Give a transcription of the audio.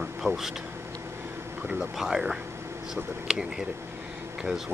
Post. Put it up higher so that it can't hit it, because